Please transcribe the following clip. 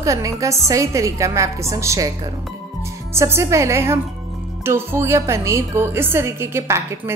करने का सही तरीका मैं आपके संग शेयर करूंगी। सबसे पहले हम टोफू या पनीर को इस तरीके के पैकेट में